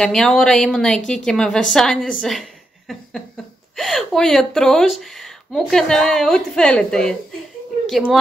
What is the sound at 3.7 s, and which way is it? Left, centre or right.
A woman's voice, centre.